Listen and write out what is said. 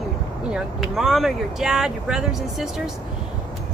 Your mom or your dad, your brothers and sisters.